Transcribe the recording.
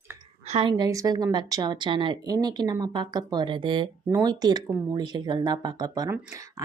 Hi guys, welcome back to our channel. இன்றைக்கி நம்ம பார்க்க போகிறது நோய் தீர்க்கும் மூலிகைகள் தான் பார்க்க போகிறோம்.